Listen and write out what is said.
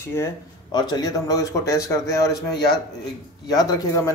है। और चलिए तो हम लोग इसको टेस्ट करते हैं। और इसमें याद रखिएगा, मैंने।